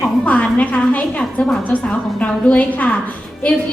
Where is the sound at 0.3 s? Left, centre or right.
Left.